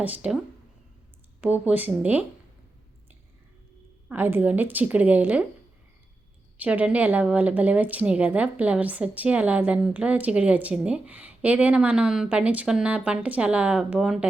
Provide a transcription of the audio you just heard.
First పువ్వు పూసింది. అదిగోండి చిక్కుడుకాయలు చూడండి ఎలా భలే వచ్చినాయి కదా, ఫ్లవర్స్ వచ్చి అలా దాంట్లో చిక్కుడుకాయ వచ్చింది. ఏదైనా మనం పండించుకున్న పంట చాలా బాగుంటుంది.